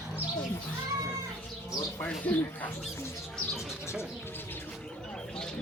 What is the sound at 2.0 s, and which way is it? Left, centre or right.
Speech, left.